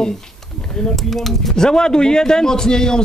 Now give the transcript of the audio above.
Załaduj jeden. Mocniej ją.